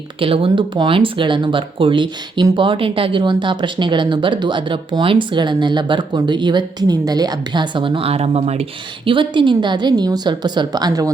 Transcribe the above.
ಕೆಲವೊಂದು ಪಾಯಿಂಟ್ಸ್ಗಳನ್ನು ಬರ್ಕೊಳ್ಳಿ. ಇಂಪಾರ್ಟೆಂಟ್ ಆಗಿರುವಂತಹ ಪ್ರಶ್ನೆಗಳನ್ನು ಬರೆದು ಅದರ ಪಾಯಿಂಟ್ಸ್ಗಳನ್ನೆಲ್ಲ ಬರ್ಕೊಂಡು ಇವತ್ತಿನಿಂದಲೇ ಅಭ್ಯಾಸವನ್ನು ಆರಂಭ ಮಾಡಿ. ಇವತ್ತಿನಿಂದಾದರೆ ನೀವು ಸ್ವಲ್ಪ ಸ್ವಲ್ಪ ಅಂದರೆ.